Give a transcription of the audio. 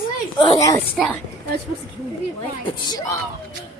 Oh, that was supposed to kill me. What?